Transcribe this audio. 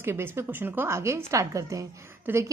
के बेस पे क्वेश्चन को आगे स्टार्ट करते हैं। तो देखिए।